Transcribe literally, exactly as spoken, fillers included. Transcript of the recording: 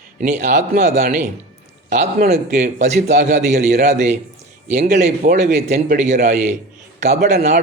நீ ஆத்மாதானே? ஆத்மனுக்கு பசி தாகாதிகள் இராதே. எங்களைப் போலவே தென்படுகிறாயே. கபட.